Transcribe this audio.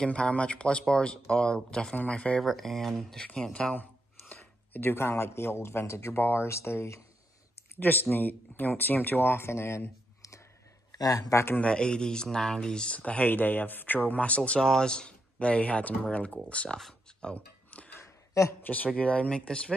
PowerMatch Plus bars are definitely my favorite, and if you can't tell, I do kind of like the old vintage bars. They just neat. You don't see them too often, and back in the 80s, 90s, the heyday of true muscle saws, they had some really cool stuff. So, yeah, just figured I'd make this video.